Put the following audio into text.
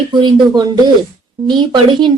புரிந்து கொண்டு நீ படுகின்ற.